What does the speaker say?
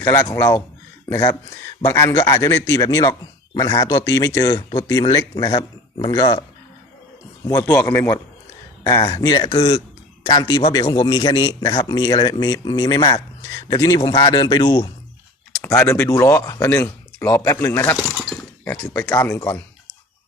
กลักษณ์ของเรานะครับ บางอันก็อาจจะไม่ได้ตีแบบนี้หรอก มันหาตัวตีไม่เจอ ตัวตีมันเล็กนะครับ มันก็ มัวตัวกันไปหมด นี่แหละคือการตีพระเบรกของผมมีแค่นี้นะครับ มีอะไรมีไม่มาก เดี๋ยวที่นี้ผมพาเดินไปดู ล้อแป๊บนึงรอแป๊บหนึ่งนะครับ ถือไปก้ามหนึ่งก่อน